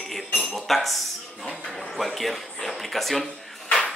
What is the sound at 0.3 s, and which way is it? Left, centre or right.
Cutlery, left.